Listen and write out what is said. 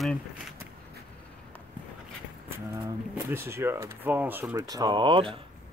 This is your advance and retard. Yeah.